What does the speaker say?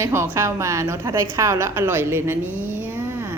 ห่อข้าวมาเนาะถ้าได้ข้าวแล้วอร่อยเลยนะเนี่ย